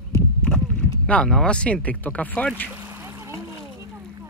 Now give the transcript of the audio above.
Não, não assim, tem que tocar forte.